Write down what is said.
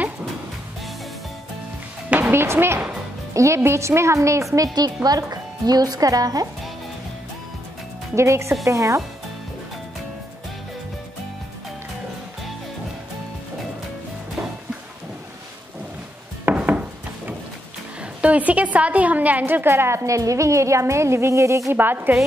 ये बीच में हमने इसमें teak work use करा है, ये देख सकते हैं आप। तो इसी के साथ ही हमने एंटर करा है अपने लिविंग एरिया में। लिविंग एरिया की बात करें।